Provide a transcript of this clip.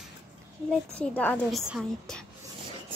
Let's see the other side.